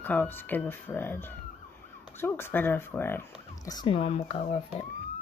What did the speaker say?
Color looks good with red. It looks better with red. That's the normal color of it.